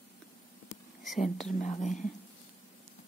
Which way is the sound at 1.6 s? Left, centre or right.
Left.